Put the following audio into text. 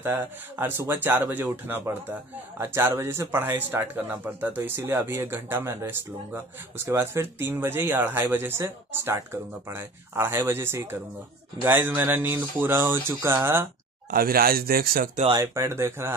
है और सुबह 4 बजे उठना पड़ता है और 4 बजे से पढ़ाई स्टार्ट करना पड़ता है। तो इसीलिए अभी 1 घंटा मैं रेस्ट लूंगा, उसके बाद फिर 3 बजे या 2:30 बजे से स्टार्ट करूंगा पढ़ाई, 2:30 बजे से ही करूंगा। गाइज मेरा नींद पूरा हो चुका है। अभिराज देख सकते हो आईपैड देख रहा है।